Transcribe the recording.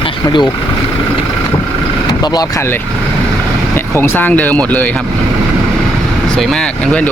อ่ะมาดู รอบๆคันเลย เนี่ยโครงสร้างเดิมหมดเลยครับ สวยมากเพื่อนๆดู